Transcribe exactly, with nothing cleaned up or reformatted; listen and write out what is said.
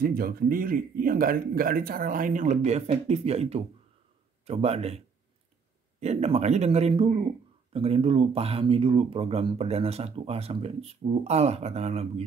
Dia jawab sendiri. Iya, nggak ada, nggak ada cara lain yang lebih efektif ya itu. Coba deh. Ya, makanya dengerin dulu. Dengerin dulu, pahami dulu program perdana satu A sampai sepuluh A lah katakanlah begitu.